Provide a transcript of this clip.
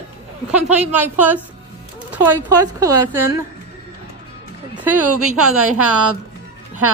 Complete my toy plush collection too, because I have